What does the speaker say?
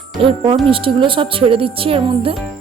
এরপর মিষ্টিগুলো সব ছেড়ে দিচ্ছি এর মধ্যে।